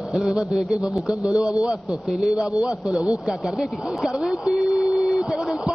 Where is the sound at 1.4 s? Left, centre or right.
Left.